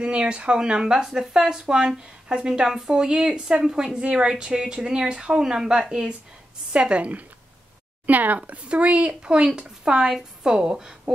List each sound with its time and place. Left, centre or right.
0.0 s speech: right